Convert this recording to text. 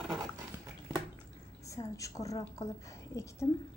Sal chuqurroq qilib ekdim.